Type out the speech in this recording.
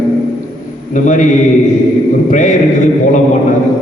இந்த மாதிரி ஒரு ப்ரேயர் இருக்குது, போகலாமான்னாரு.